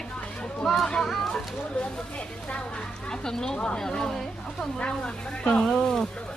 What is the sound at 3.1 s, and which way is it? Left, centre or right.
A woman's voice, centre.